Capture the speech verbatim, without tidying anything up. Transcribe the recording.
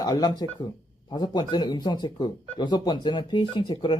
알람 체크, 다섯 번째는 음성 체크, 여섯 번째는 pacing 체크를.